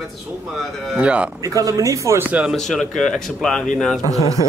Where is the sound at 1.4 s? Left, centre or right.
Right.